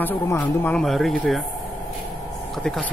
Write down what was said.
Masuk rumah hantu malam hari gitu ya. Ketika